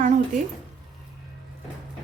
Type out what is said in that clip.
छान होती.